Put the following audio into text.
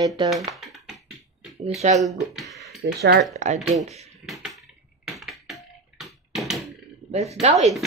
Later. The shark, I think. But now it's